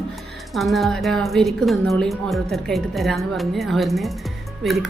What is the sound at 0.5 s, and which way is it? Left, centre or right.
Speech, centre.